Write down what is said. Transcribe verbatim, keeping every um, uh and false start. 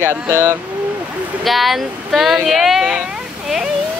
Ganteng. Ganteng ya.